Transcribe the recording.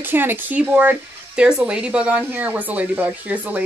Can a keyboard. There's a ladybug on here. Where's the ladybug? Here's the ladybug.